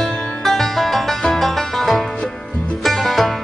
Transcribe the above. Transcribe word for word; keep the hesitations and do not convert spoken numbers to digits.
(no speech)